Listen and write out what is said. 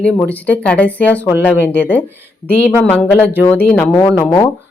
முடிச்சுட்டு கடைசியாக சொல்ல வேண்டியது தீப மங்கள ஜோதி நமோ நமோ.